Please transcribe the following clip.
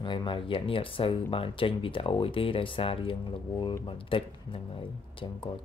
ហើយមួយរយៈនេះអត់សូវបានចេញវីដេអូអីទេដោយសាររៀងរវល់បន្តិចហ្នឹងហើយអញ្ចឹងក៏។